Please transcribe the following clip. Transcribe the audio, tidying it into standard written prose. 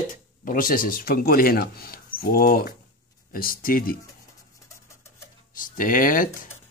Processes. فنقول هنا for steady state.